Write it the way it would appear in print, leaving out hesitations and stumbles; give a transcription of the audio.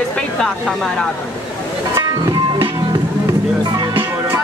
Respeitar, camarada.